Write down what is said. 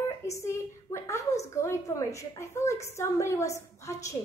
You see, when I was going for my trip, I felt like somebody was watching.